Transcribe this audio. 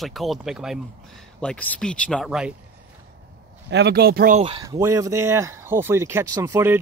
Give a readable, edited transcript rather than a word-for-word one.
Cold to make my speech not right. I have a GoPro way over there, hopefully to catch some footage.